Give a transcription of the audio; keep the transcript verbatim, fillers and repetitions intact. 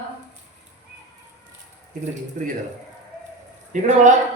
इकडे घे, इकडे घे त्याला, इकडे बाळा.